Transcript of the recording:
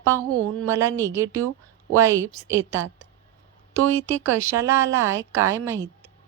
पाहून मला negative vibes येतात. तो इथे कशाला आलाय काय माहीत.